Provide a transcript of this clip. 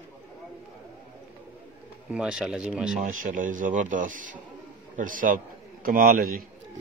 माशाल्लाह जी, माशाल्लाह। माशाल्लाह जी, ज़बरदस्त डॉक्टर साहब, कमाल है जी।